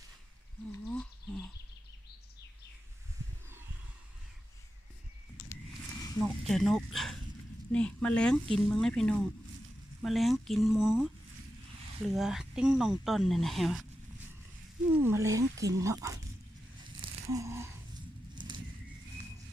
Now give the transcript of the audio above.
นกจ้ะนก นี่แมลงกินเบิ่งนะพี่น้อง แมลงกินหมู เหลือติ้งหน่องต้นเนี่ยนะ เห็นไหม แมลงกินเนาะ